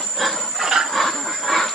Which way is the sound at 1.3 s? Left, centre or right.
Centre.